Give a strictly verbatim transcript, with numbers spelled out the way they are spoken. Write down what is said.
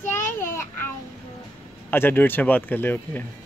अच्छा, डॉइच में बात कर ले, ओके।